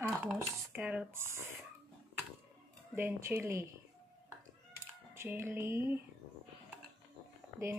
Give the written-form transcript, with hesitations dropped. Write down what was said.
Ahos, carrots, then chili. Chili, then